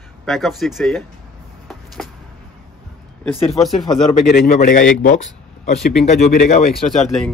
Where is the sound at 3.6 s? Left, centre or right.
Centre.